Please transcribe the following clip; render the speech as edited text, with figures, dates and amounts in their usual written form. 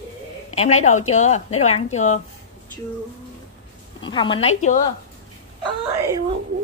Em lấy đồ chưa? Lấy đồ ăn chưa? Chưa. Phòng mình lấy chưa? À, em không.